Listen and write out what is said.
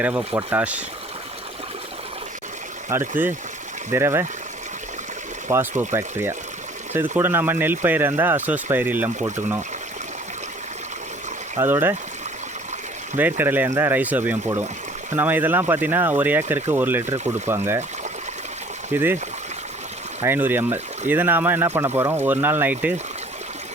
திரவ பொட்டாஷ், அடுத்து திரவ பாஸ்போபாக்டீரியா. ஸோ இது கூட நம்ம நெல் பயிர் இருந்தால் அசோஸ்பைரில்லம் போட்டுக்கணும். அதோட வேர்க்கடலை இருந்தால் ரைசோபியம் போடுவோம். நம்ம இதெல்லாம் பார்த்திங்கன்னா ஒரு ஏக்கருக்கு 1 லிட்டர் கொடுப்பாங்க. இது 500 ml. இதை நாம் என்ன பண்ண போகிறோம், ஒரு நாள் நைட்டு.